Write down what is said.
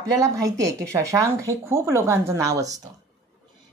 आपल्याला माहिती आहे की शशांक हे खूप लोकांचं नाव असतं.